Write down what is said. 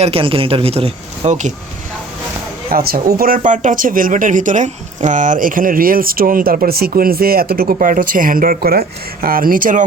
R can can এটার ভিতরে। ওকে, আচ্ছা, উপরের পার্টটা হচ্ছে ভেলভেটের ভিতরে, আর এখানে রিয়েল স্টোন, তারপরে সিকোয়েন্স দিয়ে এতটুকু পার্ট হচ্ছে হ্যান্ডওয়ার্ক করা, আর নিচের।